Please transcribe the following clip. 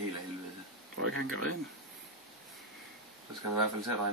Helt af helvede. Tror du ikke, han kan redde den? Så skal han i hvert fald til at dreje.